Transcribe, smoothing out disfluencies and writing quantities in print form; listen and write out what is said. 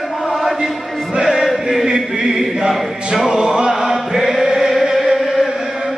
Malit dhe Pilipina, Çoa.